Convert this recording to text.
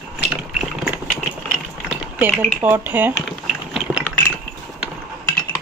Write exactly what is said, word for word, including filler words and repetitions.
Payable pot है।